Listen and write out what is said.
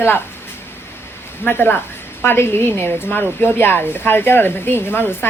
လောက်မှတ်တလောက်ပါတိတ်လေးတွေနဲ့ပဲကျမတို့ပြောပြရတယ်။တခါကြတော့လည်းမသိရင်ကျမတို့